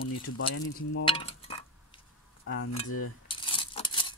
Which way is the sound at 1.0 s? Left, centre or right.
Centre.